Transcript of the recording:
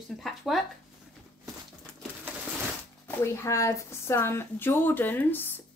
Some patchwork. We have some Jordans.